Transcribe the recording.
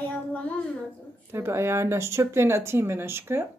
Ayarlamam lazım. Tabii ayarla. Şu çöplerini atayım ben aşkım.